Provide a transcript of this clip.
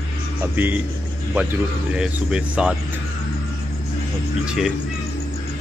अभी बज रहे सुबह 7 और पीछे।